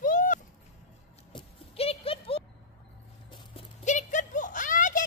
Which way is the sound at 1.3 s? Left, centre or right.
Left.